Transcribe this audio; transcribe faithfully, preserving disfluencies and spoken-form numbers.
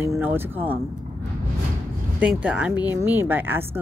Even know what to call them. Think that I'm being mean by asking.